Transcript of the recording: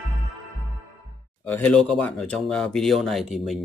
Hello các bạn, ở trong video này thì mình